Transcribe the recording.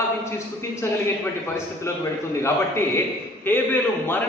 ఆరాధించి స్తుతించగలిగేటువంటి పరిస్థితిలోకి వెళుతుంది. కాబట్టి హేబెలు మరణం.